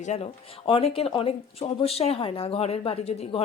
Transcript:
জানো। অনেকের অনেক সমস্যাই হয় না ঘরের বাড়ি যদি।